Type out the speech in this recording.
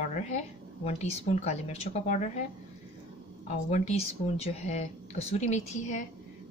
Powder है, 1 teaspoon काली मिर्चों का पाउडर है और 1 टीस्पून जो है कसूरी मेथी है।